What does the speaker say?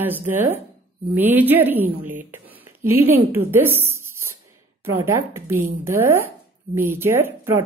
As the major enolate, leading to this product being the major product.